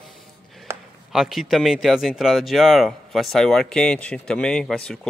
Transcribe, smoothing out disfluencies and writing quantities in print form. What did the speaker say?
Aqui também tem as entradas de ar, ó. Vai sair o ar quente também, vai circular.